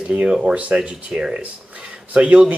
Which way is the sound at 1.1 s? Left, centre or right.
Right.